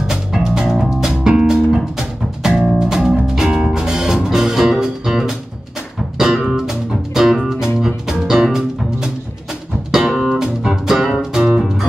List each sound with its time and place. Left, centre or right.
0.0 s music: centre
9.8 s music: centre